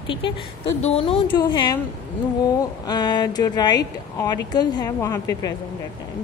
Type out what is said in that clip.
ठीक है, तो दोनों जो हैं वो जो राइट ऑरिकल है वहाँ पे प्रेजेंट रहता है।